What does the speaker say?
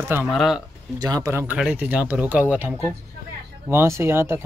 था हमारा, जहाँ पर हम खड़े थे, जहाँ पर रोका हुआ था हमको, वहाँ से यहाँ तक।